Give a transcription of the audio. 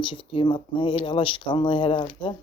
Çift düğüm atmayı el alışkanlığı herhalde.